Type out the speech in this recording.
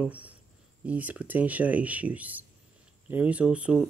Of these potential issues. There is also